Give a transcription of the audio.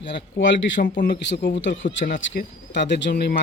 যারা কোয়ালিটি সম্পন্ন কিছু কবুতর খুঁজছেন আজকে, তাদের জন্য।